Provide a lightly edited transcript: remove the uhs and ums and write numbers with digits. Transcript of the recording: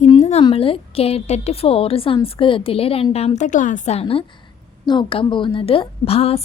ഇന്ന് നമ്മൾ KTET 4 സംസ്കൃതത്തിലെ രണ്ടാമത്തെ ക്ലാസ്സാണ് നോക്കാൻ പോകുന്നത്.